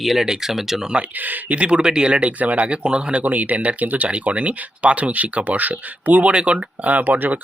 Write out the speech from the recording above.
D.El.Ed এক্সামের জন্য নয়। ইতিপূর্বে ডিএলএড এক্সামের আগে কোনো ধরনের কোনো ই টেন্ডার কিন্তু জারি করেনি প্রাথমিক শিক্ষা পর্ষদ। পূর্ব রেকর্ড পর্যবেক্ষণ।